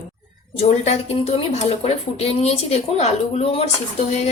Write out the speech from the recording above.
ঝোলটা কিন্তু আমি ভালো করে ফুটিয়ে নিয়েছি। দেখুন আলুগুলো আমার সিদ্ধ হয়ে গেছে।